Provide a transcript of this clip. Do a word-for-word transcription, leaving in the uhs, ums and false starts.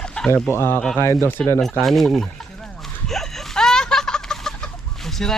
Kaya po, ah, kakain daw sila ng kanin. Sira.